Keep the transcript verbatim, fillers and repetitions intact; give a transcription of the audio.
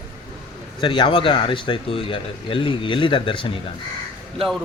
Sir, ಯಾವಾಗ arrest ಆಯಿತು? ಎಲ್ಲಿ ಎಲ್ಲಿದ್ದಾರೆ ದರ್ಶನ್ ಈಗ ಅಂತ? ಇಲ್ಲ, ಅವರು.